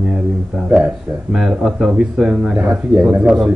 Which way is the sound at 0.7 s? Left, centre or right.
Centre.